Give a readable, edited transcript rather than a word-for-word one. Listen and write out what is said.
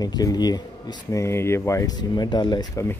के लिए इसने ये वाइट सीमेंट डाला, इसका।